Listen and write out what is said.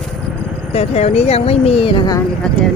แต่แถวนี้ยังไม่มีนะคะ นี่ค่ะแถว